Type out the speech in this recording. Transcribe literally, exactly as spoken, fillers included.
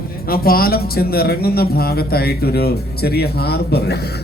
ആ പാലം ചെന്നിറങ്ങുന്ന ഭാഗത്തായിട്ടൊരു ചെറിയ ഹാർബർ ഉണ്ട്.